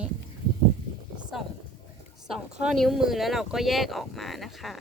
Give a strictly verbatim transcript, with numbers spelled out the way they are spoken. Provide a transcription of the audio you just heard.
สอง สองข้อนิ้วมือแล้วเราก็แยกออกมานะคะ